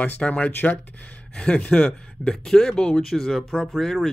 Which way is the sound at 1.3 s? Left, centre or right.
Centre.